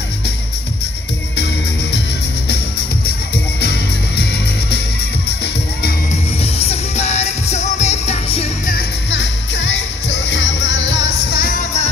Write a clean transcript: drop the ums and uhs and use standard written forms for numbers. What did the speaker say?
Somebody told me that you're not my kind, so have I lost my mind?